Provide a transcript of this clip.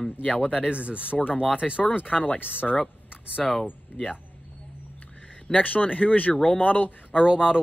Yeah, what that is is a sorghum latte. Sorghum is kind of like syrup, so yeah. Next one, who is your role model? My role model